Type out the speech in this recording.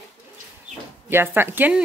Ya está. ¿Quién?